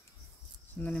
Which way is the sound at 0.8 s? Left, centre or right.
Left.